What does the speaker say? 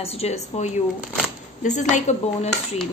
Messages for you. This is like a bonus reading.